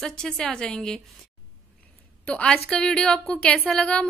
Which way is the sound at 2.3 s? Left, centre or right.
Centre.